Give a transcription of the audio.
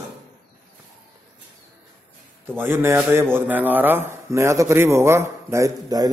तो भाइयों नया तो ये बहुत महंगा आ रहा, नया तो करीब होगा ढाई।